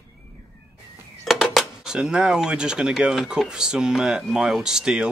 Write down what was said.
So now we're just going to go and cut some mild steel.